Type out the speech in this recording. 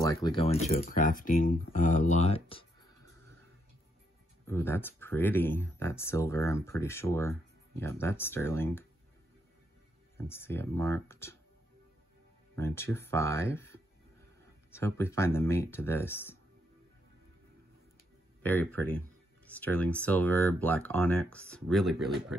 Likely go into a crafting lot. Ooh, that's pretty. That's silver, I'm pretty sure. Yep, that's sterling. You can see it marked 925. Let's hope we find the mate to this. Very pretty. Sterling silver, black onyx. Really, really pretty.